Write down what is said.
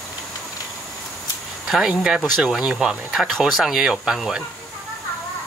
它应该不是文艺画眉，它头上也有斑纹。